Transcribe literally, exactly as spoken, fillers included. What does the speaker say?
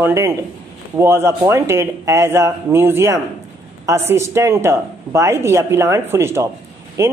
Was appointed as a museum assistant by the appellant full stop. In.